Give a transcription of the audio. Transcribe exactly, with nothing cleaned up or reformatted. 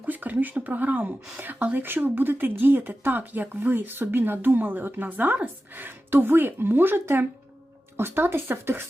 Якусь кармічну програму. Але якщо ви будете діяти так, як ви собі надумали от на зараз, то ви можете остатися в тих.